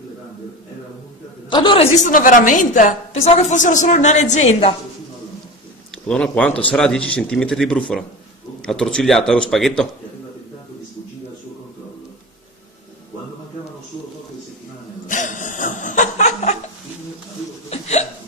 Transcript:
Allora esistono veramente? Pensavo che fossero solo una leggenda. Madonna quanto, sarà 10 cm di brufolo. Attorcigliata allo spaghetto.